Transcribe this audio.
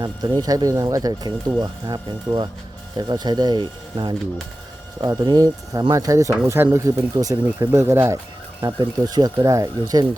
ตัวนี้ใช้ไปนานก็จะแข็งตัวนะครับ แข็งตัวแต่ก็ใช้ได้นานอยู่ ตัวนี้สามารถใช้ได้2เวอร์ชันก็คือเป็นตัวเซรามิกไฟเบอร์ก็ได้นะครับเป็นตัวเชือกก็ได้ อย่างเช่น